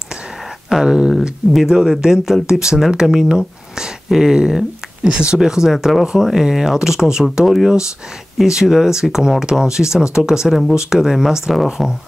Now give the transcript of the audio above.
Al video de Dental Tips en el Camino. Dice sus viajes en el trabajo a otros consultorios y ciudades que como ortodoncista nos toca hacer en busca de más trabajo.